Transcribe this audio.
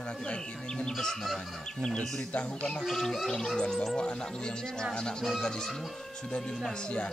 Laki-laki ini ngendes namanya. Ngendes. Diberitahukanlah ke pihak perempuan bahwa anakmu gadismu sudah di rumah sian.